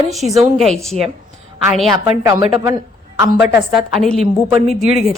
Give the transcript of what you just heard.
शिजवून घ्यायची आहे आणि आपण टोमॅटो पण आंबट असतात आणि लिंबू पण मी 1.5 घेतला.